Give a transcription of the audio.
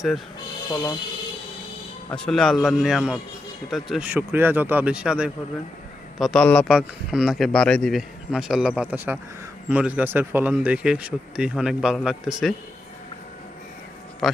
ফলন আসলে আল্লাহর নিয়ামত, এটা হচ্ছে শুকরিয়া যত বেশি আদায় করবেন তত আল্লাহ পাক আপনাকে বাড়াই দিবে। মাশাআল্লাহ, বাতাসা মরিচ গাছের ফলন দেখে সত্যি অনেক ভালো লাগতেছে।